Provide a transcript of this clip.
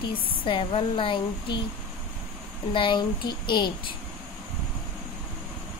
97, 90, 98.